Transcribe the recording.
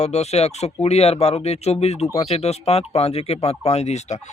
10-এ 120 আর 12 দিয়ে 24, 2 5-এ 10 5, 5 একে 5, 5 দিস তা।